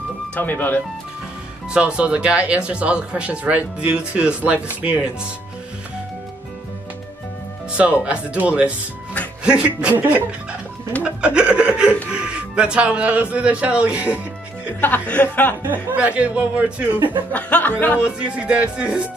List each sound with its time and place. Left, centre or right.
0.4 s speech: left
1.7 s speech: centre
8.0 s speech: centre
9.4 s music: centre
9.8 s speech: right
14.8 s speech: left
15.6 s speech: right
17.3 s speech: left
18.0 s speech: centre